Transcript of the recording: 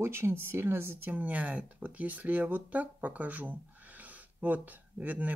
Очень сильно затемняет. Вот если я вот так покажу, вот видны.